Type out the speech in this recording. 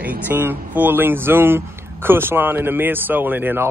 18, full length zoom, Cushlon in the midsole, and then